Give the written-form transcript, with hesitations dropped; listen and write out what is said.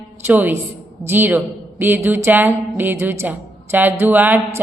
24, 0, 2 દુ 4, 2 દુ 4, 4 દુ 8.